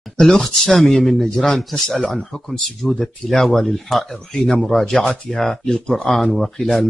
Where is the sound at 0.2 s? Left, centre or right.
Centre.